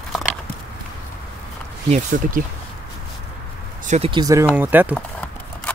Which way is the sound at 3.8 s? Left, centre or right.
Right.